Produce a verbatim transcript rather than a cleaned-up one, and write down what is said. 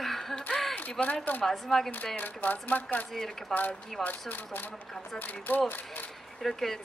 이번 활동 마지막인데 이렇게 마지막까지 이렇게 많이 와주셔서 너무너무 감사드리고 이렇게.